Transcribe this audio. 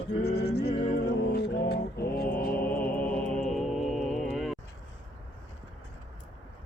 Мир упокой.